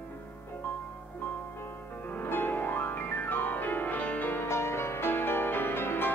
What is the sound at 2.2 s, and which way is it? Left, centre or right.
Music, left.